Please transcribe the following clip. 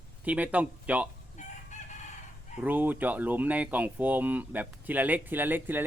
ที่ไม่ต้องเจาะ รูเจาะหลุมในกล่องโฟมแบบทีละเล็กทีละเล็กทีละ